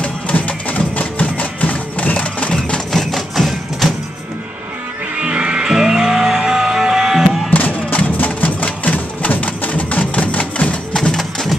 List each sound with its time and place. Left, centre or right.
0.0 s music: left
2.9 s music: centre
5.1 s music: right
7.5 s music: left
11.0 s music: centre